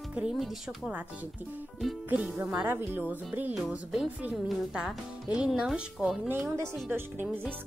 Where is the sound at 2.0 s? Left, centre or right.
Right.